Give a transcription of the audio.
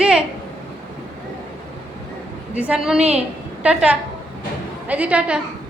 জিসানমণি tata, এই যে tata.